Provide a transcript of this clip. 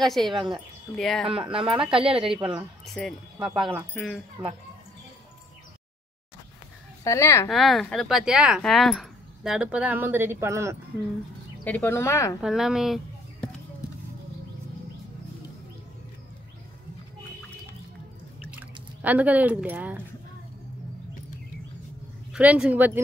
செய்வாங்க. அப்படியா? ஆமாம், நம்ம ஆனால் கல்யாணம் ரெடி பண்ணலாம். சரி வா பார்க்கலாம். ம் வா. சன்யா, அடுப்பு பார்த்தியா? ஆ. இந்த அடுப்பை தான் நம்ம வந்து ரெடி பண்ணணும். ம் ரெடி பண்ணுமா? பண்ணலாமே. அந்த கல்லை எடுக்கலையா? ஃப்ரெண்ட்ஸுங்க.